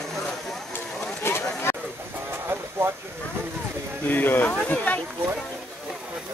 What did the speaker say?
The